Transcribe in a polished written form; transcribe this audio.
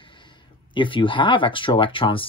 If you have extra electrons